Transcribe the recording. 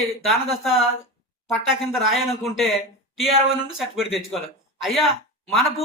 దానదస్తా పట్టా కింద రాయాలనుకుంటే TRO నుండి certificate తెచ్చుకోవాలి. అయ్యా, మన